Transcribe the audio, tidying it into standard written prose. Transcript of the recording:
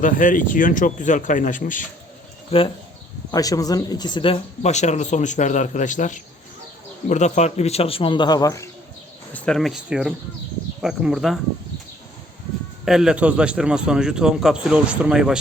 Her iki yön çok güzel kaynaşmış ve aşımızın ikisi de başarılı sonuç verdi arkadaşlar. Burada farklı bir çalışmam daha var. Göstermek istiyorum. Bakın burada elle tozlaştırma sonucu tohum kapsülü oluşturmayı başardı.